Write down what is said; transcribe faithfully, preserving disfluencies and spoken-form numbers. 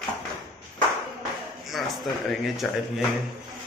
नाश्ता करेंगे, चाय पियेंगे।